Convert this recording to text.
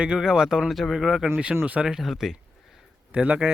वेगवेगळ्या वातावरणाच्या वेगवेगळ्या कंडिशननुसार हे ठरते. त्याला काय.